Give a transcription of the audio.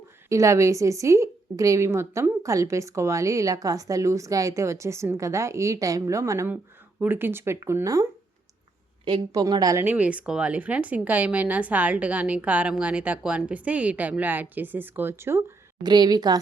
ఇలా వేసేసి గ్రేవీ మొత్తం కలిపేసుకోవాలి. ఇలా కాస్త లూజ్గా అయితే వచ్చేస్తుంది కదా. ఈ టైంలో మనం ఉడికించి పెట్టుకున్న ఎగ్ పొంగడాలని వేసుకోవాలి ఫ్రెండ్స్. ఇంకా ఏమైనా సాల్ట్ కానీ కారం కానీ తక్కువ అనిపిస్తే ఈ టైంలో యాడ్ చేసేసుకోవచ్చు. గ్రేవీ కాస్త.